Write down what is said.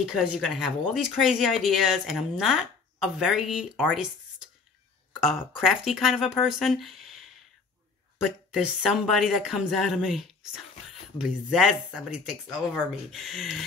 Because you're going to have all these crazy ideas, and I'm not a very artist, crafty kind of a person, but there's somebody that comes out of me. Somebody possessed, somebody takes over me.